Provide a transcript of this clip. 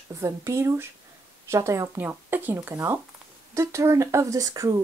Vampiros, já tenho a opinião aqui no canal. The Turn of the Screw.